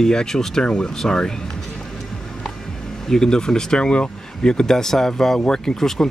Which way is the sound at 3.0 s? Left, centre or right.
Centre.